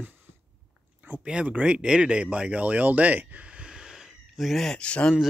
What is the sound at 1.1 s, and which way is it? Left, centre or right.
Speech, right.